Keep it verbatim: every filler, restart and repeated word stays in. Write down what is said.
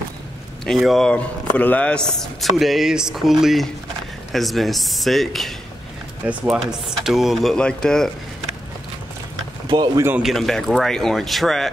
And y'all, for the last two days, Cooley has been sick. That's why his stool looked like that. But we're gonna get him back right on track.